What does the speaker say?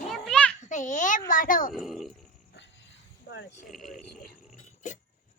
એ બળો. બળશે બળશે.